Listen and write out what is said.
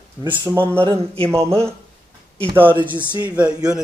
Müslümanların imamı, idarecisi ve yöneticisi.